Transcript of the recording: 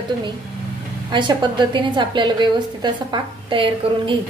तुम्ही अशा पद्धतीनेच आपल्याला व्यवस्थित असा पाक तयार करून घ्यायचा.